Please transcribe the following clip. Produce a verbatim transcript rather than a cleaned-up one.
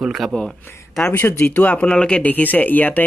খোল খাব। তাৰপিছত যিটো আপোনালোকে দেখিছে ইয়াতে।